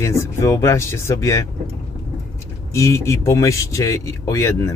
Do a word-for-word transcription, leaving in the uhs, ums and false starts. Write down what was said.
Więc wyobraźcie sobie i, i pomyślcie o jednym.